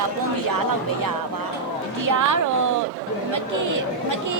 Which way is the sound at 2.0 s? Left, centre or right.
Right.